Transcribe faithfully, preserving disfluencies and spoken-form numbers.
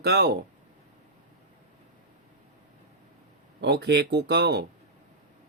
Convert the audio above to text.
Google โอเค Google.